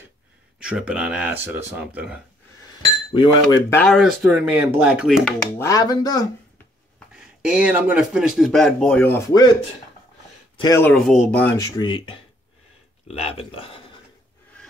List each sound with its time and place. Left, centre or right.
0.6 s speech: centre
3.1 s speech: centre
3.8 s speech: centre
5.6 s speech: centre
7.2 s speech: centre
10.6 s speech: centre
11.8 s speech: centre
13.2 s speech: left